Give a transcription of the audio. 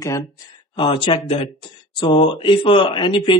Can check that. So if any page